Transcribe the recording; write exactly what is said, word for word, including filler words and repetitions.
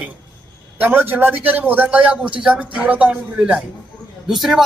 त्यामुळे जिल्हाधिकारी महोदयांना या गोष्टीची आम्ही तीव्रता आणून दिलेली आहे. दुसरी बाब.